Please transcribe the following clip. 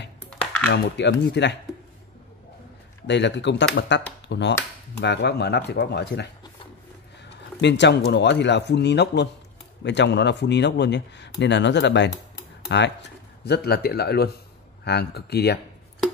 Và một cái ấm như thế này. Đây là cái công tắc bật tắt của nó, và các bác mở nắp thì các bác mở trên này. Bên trong của nó thì là full inox luôn. Bên trong của nó là full inox luôn nhé. Nên là nó rất là bền. Đấy, rất là tiện lợi luôn. Hàng cực kỳ đẹp.